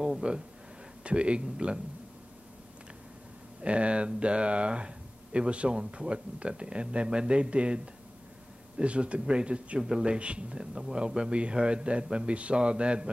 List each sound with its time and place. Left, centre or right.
0.2 s speech: right
3.6 s speech: right